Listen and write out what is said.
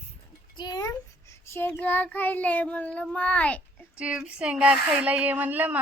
Chips शेंगा खायला म्हणलं माय. चिप्स शेंगा खायला ये म्हणलं.